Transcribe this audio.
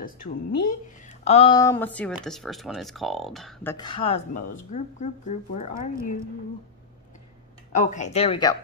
To me. Let's see what this first one is called. The Cosmos. Group, group, group, where are you? Okay, there we go.